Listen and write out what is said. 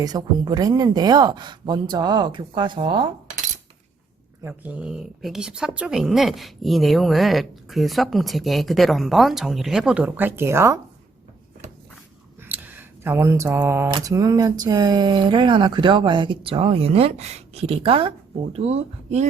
대해서 공부를 했는데요. 먼저 교과서 여기 124쪽에 있는 이 내용을 그 수학공책에 그대로 한번 정리를 해보도록 할게요. 자, 먼저 직육면체를 하나 그려봐야겠죠. 얘는 길이가 모두 1,